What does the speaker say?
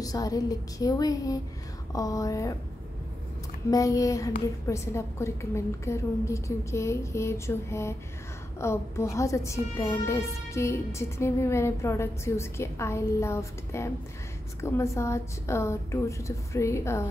सारे लिखे हुए हैं और मैं ये 100% आपको रिकमेंड करूँगी क्योंकि ये जो है बहुत अच्छी ब्रांड है। इसकी जितने भी मैंने प्रोडक्ट्स यूज़ किए, I loved them. इसको मसाज 2 to 3।